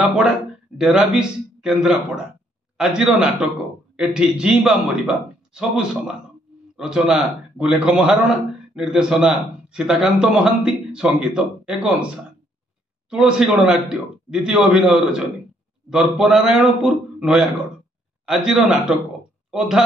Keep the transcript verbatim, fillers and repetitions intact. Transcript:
ନୂଆପଡ଼ା, ଡେରାବିଶ, କେନ୍ଦ୍ରାପଡ଼ା। ଆଜିର ନାଟକ ଏଠି ଜିଇଁବା ମରିବା ସବୁ ସମାନ। ରଚନା ଗୁଲେଖ ମହାରଣା, ନିର୍ଦ୍ଦେଶନା ସୀତାକାନ୍ତ ମହାନ୍ତି, ସଙ୍ଗୀତ ଏକନ ସାର୍। ତୁଳସୀ ଗଣନାଟ୍ୟ ଦ୍ୱିତୀୟ ଅଭିନୟ ରଜନୀ, ଦର୍ପନାରାୟଣପୁର, ନୟାଗଡ଼। ଆଜିର ନାଟକ ଅଧା।